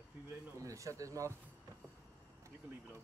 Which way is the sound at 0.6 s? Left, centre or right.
Right.